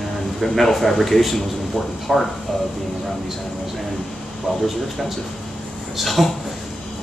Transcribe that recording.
And metal fabrication was an important part of being around these animals, and welders are expensive. So.